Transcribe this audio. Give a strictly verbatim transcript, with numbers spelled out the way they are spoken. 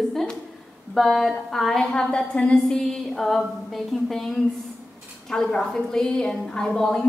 But I have that tendency of making things calligraphically and eyeballing.